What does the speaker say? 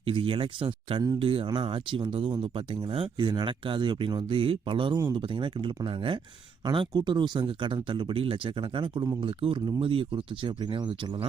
இது election stunt, ஆனால் ஆட்சி வந்ததும் வந்து பார்த்தீங்கன்னா இது நடக்காது அப்படின்னு வந்து பலரும் வந்து பார்த்தீங்கன்னா கிண்டல் பண்ணாங்க. ஆனால் கூட்டுறவு சங்க கடன் தள்ளுபடி லட்சக்கணக்கான குடும்பங்களுக்கு ஒரு நிம்மதியை கொடுத்துச்சு அப்படின்னு வந்து சொல்லலாம்.